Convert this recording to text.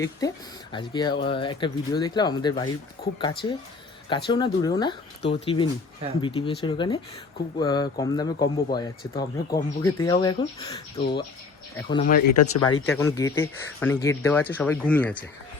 দেখতে আজকে একটা ভিডিও দেখলাম, আমাদের বাড়ির খুব কাছে, কাছেও না দূরেও না, তো ত্রিবেণী বিটিভিএসের ওখানে খুব কম দামে কম্বো পাওয়া যাচ্ছে। তো আমরা কম্বো খেতে যাবো এখন। তো এখন আমার এটা হচ্ছে বাড়িতে এখন গেটে মানে গেট দেওয়া আছে, সবাই ঘুমিয়ে আছে।